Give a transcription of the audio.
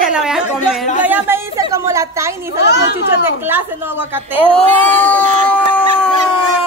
La voy a comer. Yo ya me hice como la Tiny, solo con chuchos de clase, no aguacatero. ¡Oh!